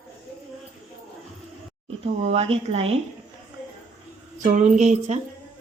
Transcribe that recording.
इथं ओवा घेतला आहे, चोळून घ्यायचा.